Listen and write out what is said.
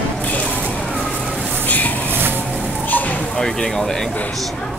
Oh, you're getting all the angles.